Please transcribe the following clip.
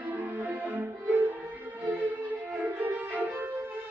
(no speech)